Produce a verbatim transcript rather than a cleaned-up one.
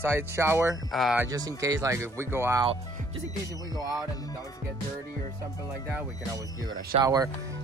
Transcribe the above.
Side shower, uh, just in case, like if we go out, just in case if we go out and the dogs get dirty or something like that, we can always give it a shower.